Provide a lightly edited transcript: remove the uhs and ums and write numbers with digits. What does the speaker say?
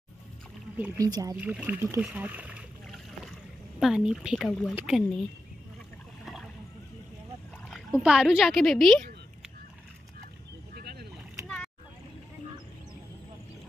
Baby जा रही है दीदी के साथ पानी फेंका हुआ करने। उपारू जाके बेबी।